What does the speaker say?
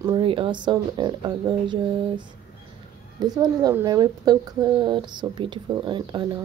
Very awesome and gorgeous. This one is of navy blue color, so beautiful and